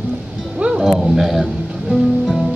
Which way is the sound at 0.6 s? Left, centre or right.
Centre.